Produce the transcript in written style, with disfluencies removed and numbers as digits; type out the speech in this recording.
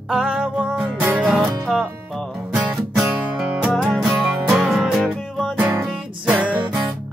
I want it all. I want what everyone needs, and